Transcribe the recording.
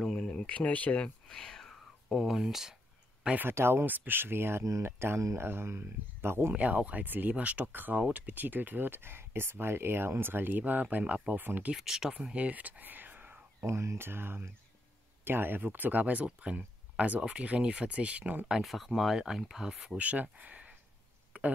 Im Knöchel und bei Verdauungsbeschwerden dann, warum er auch als Leberstockkraut betitelt wird, ist, weil er unserer Leber beim Abbau von Giftstoffen hilft und ja, er wirkt sogar bei Sodbrennen. Also auf die Rennie verzichten und einfach mal ein paar frische